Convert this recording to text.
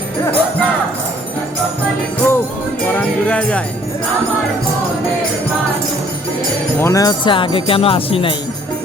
ও পরাণ জুড়ে যায়, মনে হচ্ছে আগে কেন আসি নাই।